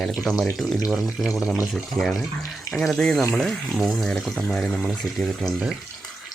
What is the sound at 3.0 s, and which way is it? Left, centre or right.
Speech, centre.